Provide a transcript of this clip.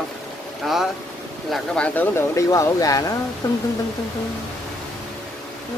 Đó là các bạn tưởng tượng đi qua ổ gà nó tưng tưng tưng tưng tưng.